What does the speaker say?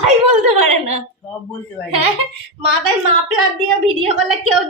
বলতে পারে না। সব বলতে পারি। হ্যাঁ, মাথায় মাফলার দিয়ে ভিডিও করলে কেউ।